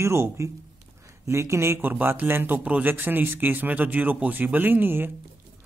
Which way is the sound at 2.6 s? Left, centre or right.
Right.